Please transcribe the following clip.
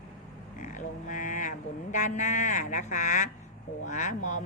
ลงมาหมุนด้านหน้านะคะ หัวมอ